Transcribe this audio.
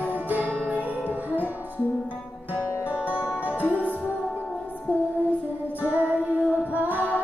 Didn't mean to hurt you. Two spoken whispers that tear you apart.